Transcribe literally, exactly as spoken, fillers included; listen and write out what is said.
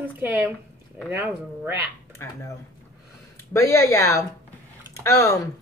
Came and that was a wrap. I know. But yeah, y'all. Um.